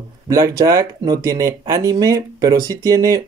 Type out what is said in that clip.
Black Jack no tiene anime, pero sí tiene